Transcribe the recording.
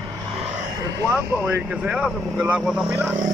El cuánto, a ver qué se hace, porque el agua está pilada.